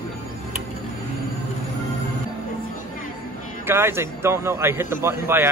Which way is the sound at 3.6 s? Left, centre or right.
Centre.